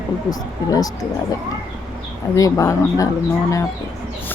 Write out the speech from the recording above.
పులుసు వేస్ట్ కాబట్టి అదే బాగుండాలి నూనె.